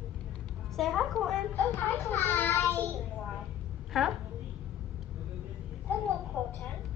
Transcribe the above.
Say hi, Colton. Oh, hi, Colton. Huh? Hello, Colton.